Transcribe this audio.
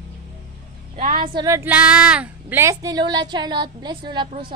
La, sunod la. Bless ni Lola Charlotte. Bless Lola Prusa.